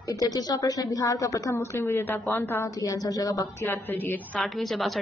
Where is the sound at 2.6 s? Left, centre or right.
Left.